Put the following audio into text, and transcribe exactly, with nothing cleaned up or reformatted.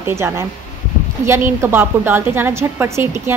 जाना है, यानी इन कबाब को डालते जाना। झटपट से टिक्कियाँ।